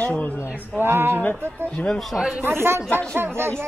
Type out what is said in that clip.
Chose là. J'ai même chanté.